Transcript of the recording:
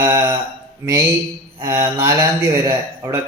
May 4-ാം തീയതി വരെ അവിടെ.